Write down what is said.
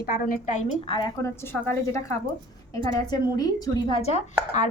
পারনের টাইমে। আর এখন হচ্ছে সকালে যেটা খাবো, এখানে আছে মুড়ি, ঝুড়ি ভাজা আর।